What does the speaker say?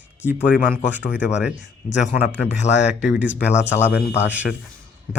কি পরিমাণ কষ্ট হইতে পারে যখন আপনি ভেলায় অ্যাক্টিভিটিস ভেলা চালাবেন, বাঁশের।